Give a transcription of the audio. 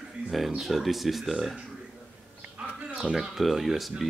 And this is the connector USB.